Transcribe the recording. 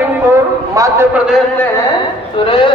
मध्य प्रदेश से हैं सुरेश।